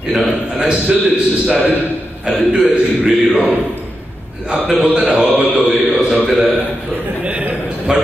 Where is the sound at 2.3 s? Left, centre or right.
Centre.